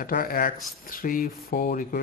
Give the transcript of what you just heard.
এটা x 3 4 equal.